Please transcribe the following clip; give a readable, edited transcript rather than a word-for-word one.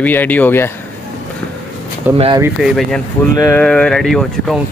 भी रेडी हो गया, तो मैं भी फिर भाईजान फुल रेडी हो चुका हूँ।